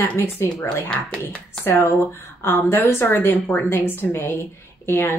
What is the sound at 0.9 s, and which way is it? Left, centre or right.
Speech, centre.